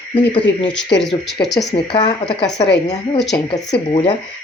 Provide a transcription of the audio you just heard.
Мені потрібно 4 зубчика чесника, отака середня величенька цибуля.